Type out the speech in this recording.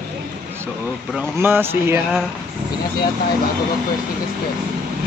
Sobrang masaya. Pinasaya tayo bago mag first kiss.